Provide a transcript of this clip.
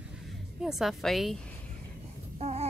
ايوا صافي.